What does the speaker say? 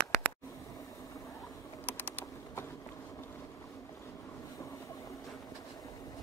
(no speech)